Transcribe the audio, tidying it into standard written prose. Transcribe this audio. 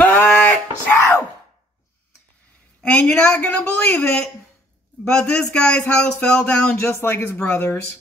Achoo! And you're not going to believe it, but this guy's house fell down just like his brother's.